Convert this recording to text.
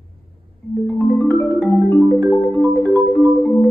(no speech)